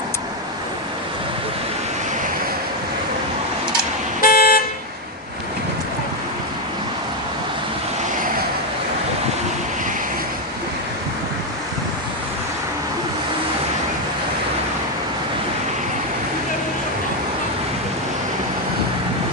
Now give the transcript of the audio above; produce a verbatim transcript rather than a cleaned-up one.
(no speech)